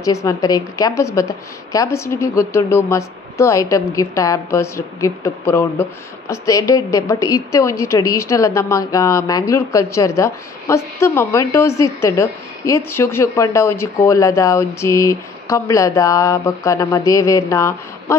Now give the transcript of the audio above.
Purchase ಮನ್ಪೆರೆ ಎಂಕ್ campus ಬತ್ತ. Campus ನಿಕ್ಲೆಗ್ ಗೊತ್ತುಂಡು, ಮಸ್ತ್ item gift hampers gift ಪೂರ ಉಂಡು, ಮಸ್ತ್ ಎಡ್ಡೆ ಎಡ್ಡೆ. ಬಟ್ ಇತ್ತೆ ಒಂಜಿ ಟ್ರೆಡಿಷನಲ್ ನಮ್ಮ ಮ್ಯಾಂಗ್ಳೂರ್ ಕಲ್ಚರ್ದ ಮಸ್ತ್ ಮೊಮೆಂಟೋಸ್ ಇತ್ತುಂಡು. ಏತ್ ಶೋಕ್ ಶೋಕ್ ಪಂಡ ಒಂಜಿ ಕೋಲದ, ಒಂಜಿ ಕಂಬ್ಳದ, ಬೊಕ್ಕ ನಮ್ಮ ದೇವೆರ್ನ.